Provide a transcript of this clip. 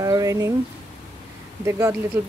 Raining. They got little.